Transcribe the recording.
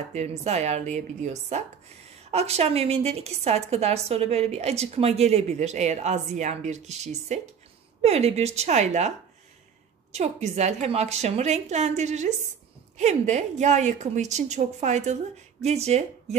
Saatlerimizi ayarlayabiliyorsak. Akşam yemeğinden 2 saat kadar sonra böyle bir acıkma gelebilir eğer az yiyen bir kişiysek. Böyle bir çayla çok güzel hem akşamı renklendiririz hem de yağ yakımı için çok faydalı. Gece.